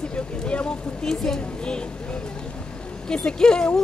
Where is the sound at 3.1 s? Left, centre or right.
Left.